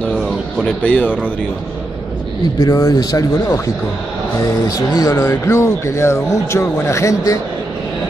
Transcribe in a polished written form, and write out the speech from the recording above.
Por el pedido de Rodrigo. Pero es algo lógico. Es un ídolo del club que le ha dado mucho, buena gente.